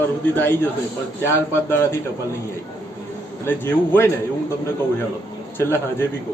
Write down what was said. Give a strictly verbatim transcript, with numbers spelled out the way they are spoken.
સુધી તો આવી જશે, પણ ચાર પાંચ દાડાથી ટપાલ નહીં આવી. એટલે જેવું હોય ને એવું હું તમને કહું, હેડો છેલ્લે સાંજે બી કહું.